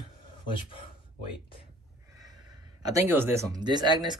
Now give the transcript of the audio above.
Which, wait. I think it was this one. This Agnes.